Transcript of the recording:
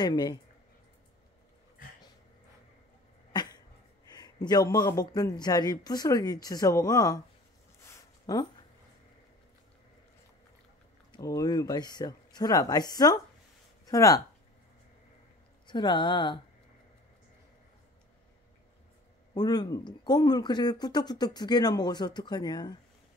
때문에. 이제 엄마가 먹던 자리 부스러기 주워 먹어? 어? 어휴, 맛있어. 설아, 맛있어? 설아. 설아. 오늘 껌을 그렇게 꾸덕꾸덕 두 개나 먹어서 어떡하냐.